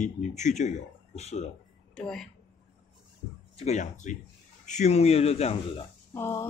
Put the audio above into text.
你去就有，不是的。对。这个养殖畜牧业就这样子的。哦。